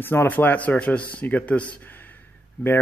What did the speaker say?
It's not a flat surface. You got this